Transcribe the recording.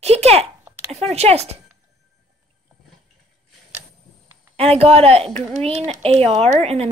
Kit Kat! I found a chest. And I got a green AR and a